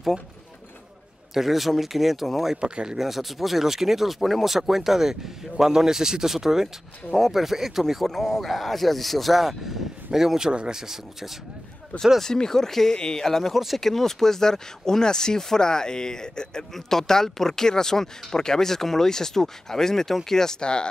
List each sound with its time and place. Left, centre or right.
1.3 s speech: centre
2.5 s speech: centre
3.0 s speech: centre
12.2 s speech: centre